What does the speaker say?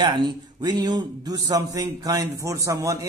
يعني when you do something kind for someone.